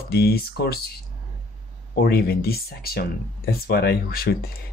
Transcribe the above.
This course or even this section, that's what I should.